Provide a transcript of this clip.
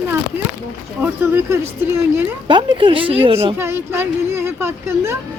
Ne yapıyor? Ortalığı karıştırıyorsun gene. Ben mi karıştırıyorum? Evet, şikayetler geliyor hep hakkında.